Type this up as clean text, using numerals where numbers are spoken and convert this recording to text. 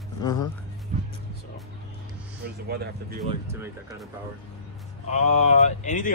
So, What does the weather have to be like to make that kind of power? Anything.